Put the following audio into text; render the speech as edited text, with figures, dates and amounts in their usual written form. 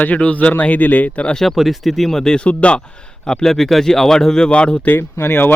Dose जर नाही दिले तर अशा परिस्थितीमध्ये सुद्धा आपल्या पिकाची अवाढव्य वाढ होते आणि.